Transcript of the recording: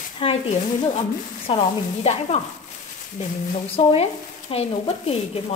2 tiếng với nước ấm, sau đó mình đi đãi vỏ để mình nấu xôi ấy, hay nấu bất kỳ cái món.